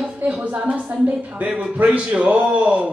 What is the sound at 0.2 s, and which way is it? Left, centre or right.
A woman's voice, right.